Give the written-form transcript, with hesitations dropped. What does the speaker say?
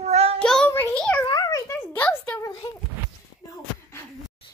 Go over here, hurry! There's ghost over there. No.